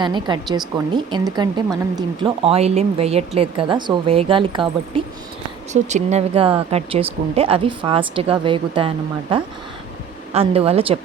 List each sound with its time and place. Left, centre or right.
0.0 s speech: centre